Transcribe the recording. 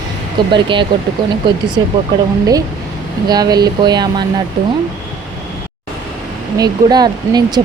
కొబ్బరికాయ కొట్టుకొని కొద్దిసేపు అక్కడ ఉండి ఇంకా వెళ్ళిపోయామన్నట్టు. మీకు కూడా నేను.